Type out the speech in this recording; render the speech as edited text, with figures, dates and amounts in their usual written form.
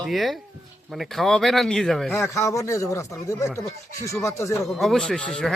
দিয়ে মানে খাওয়াবেন আর নিয়ে যাবেন। হ্যাঁ, খাওয়াবার নিয়ে যাবো রাস্তার মধ্যে, একটা শিশু বাচ্চা যেরকম। অবশ্যই শিশু।